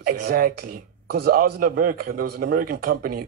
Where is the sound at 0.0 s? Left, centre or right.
Right.